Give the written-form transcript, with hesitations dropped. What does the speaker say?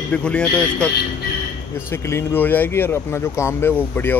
भी खुली है तो इससे क्लीन भी हो जाएगी और अपना जो काम है वो बढ़िया।